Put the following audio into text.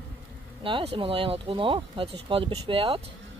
Na, ist immer noch einer drunter, hat sich gerade beschwert.